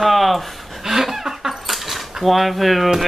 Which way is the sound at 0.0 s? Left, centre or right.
Centre.